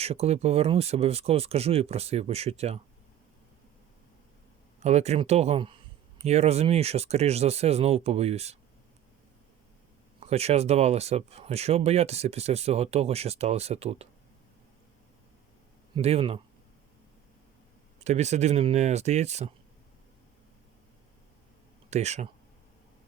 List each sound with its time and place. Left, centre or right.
0.0 s speech: right
4.8 s speech: right
10.2 s speech: right
16.0 s speech: right
18.0 s speech: right
21.8 s speech: right